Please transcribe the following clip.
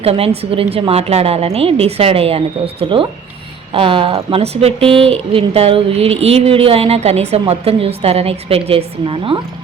Comments గురించి మాట్లాడాలని decide అయ్యాను దోస్తులు. మనసు పెట్టి వింటారు, ఈ వీడియో అయినా కనీసం మొత్తం చూస్తారని ఎక్స్పెక్ట్ చేస్తున్నాను.